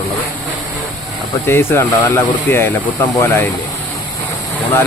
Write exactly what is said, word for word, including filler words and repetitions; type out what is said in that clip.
ഉള്ളത്. അപ്പോൾ ചേസ് കണ്ടോ, നല്ല വൃത്തിയായില്ലേ, പുത്തൻ പോലെ ആയില്ലേ? മൂന്നാല്.